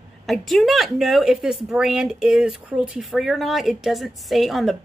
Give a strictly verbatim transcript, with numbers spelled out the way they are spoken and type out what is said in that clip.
I do not know if this brand is cruelty-free or not. It doesn't say on the